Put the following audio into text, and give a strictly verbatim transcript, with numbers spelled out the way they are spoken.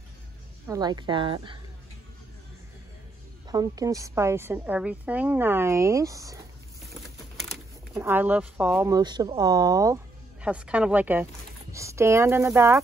I like that. Pumpkin spice and everything nice. And I love fall most of all. It has kind of like a stand in the back.